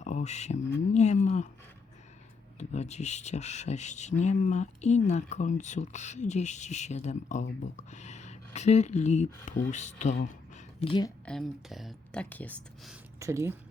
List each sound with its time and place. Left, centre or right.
0.0 s speech: left
2.6 s speech: left
11.3 s speech: centre
13.1 s speech: centre